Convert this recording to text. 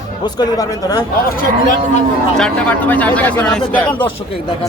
বুঝ করে দিতে পারবেন তো না? অবশ্যই গ্যারান্টি থাকবে ভাই। চারটা বার তো ভাই চার জায়গায় ছড়ানো। দেখেন দর্শকের দেখেন।